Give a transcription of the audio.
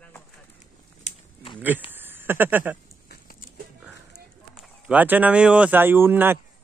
Guachen, amigos, hay una.